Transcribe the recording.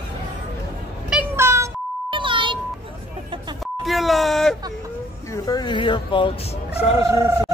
Bing bong! Your life. Your life. You heard it here, folks. Santa Cruz.